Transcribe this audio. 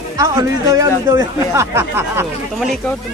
Ah, ano daw yan? Ano daw yan? Tumalikaw.